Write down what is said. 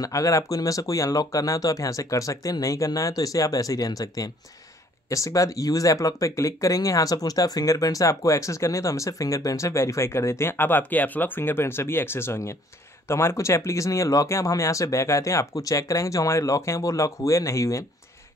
अगर आपको इनमें से कोई अनलॉक करना है तो आप यहाँ से कर सकते हैं, नहीं करना है तो इसे आप ऐसे ही रहने सकते हैं। इसके बाद use app lock पे क्लिक करेंगे। यहाँ से पूछता है फिंगरप्रिंट से आपको एक्सेस करनी है तो हम इसे फिंगरप्रिंट से वेरीफाई कर देते हैं। अब आपके apps lock fingerprint से भी एक्सेस होंगे। तो हमारे कुछ एप्लीकेशन ये लॉक है। अब हम यहाँ से बैक आते हैं, आपको चेक कराएंगे जो हमारे लॉक हैं वो लॉक हुए नहीं हुए।